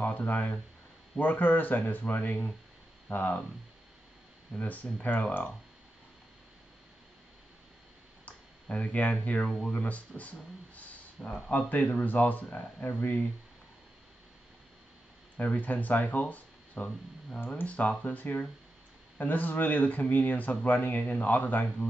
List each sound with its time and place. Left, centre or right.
0.0 s speech: left
4.6 s speech: left
8.3 s speech: left
15.3 s speech: left
17.6 s speech: left